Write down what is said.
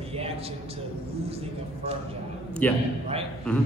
Reaction to losing a firm job. Yeah. Right? Mm-hmm.